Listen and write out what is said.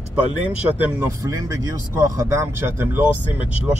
מתפלאים שאתם נופלים בגיוס כוח אדם כשאתם לא עושים את שלוש